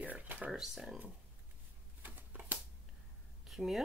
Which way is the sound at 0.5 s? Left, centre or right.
Centre.